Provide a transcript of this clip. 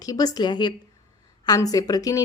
बसले आहेत. आमचे प्रतिनिधी.